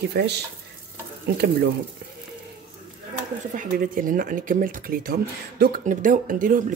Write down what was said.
كيفاش نكملوهم. شوفوا حبيباتي، أنا هنا اني كملت قليتهم، دوك نبداو نديروهم.